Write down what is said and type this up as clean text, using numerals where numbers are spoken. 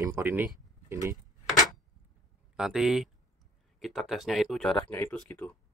Impor ini. Nanti kita tesnya itu jaraknya itu segitu.